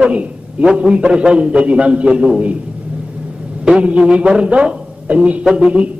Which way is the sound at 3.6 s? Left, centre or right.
Right.